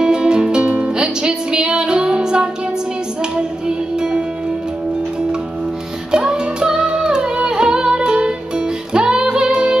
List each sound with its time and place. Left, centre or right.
0.0 s music: right
6.1 s music: right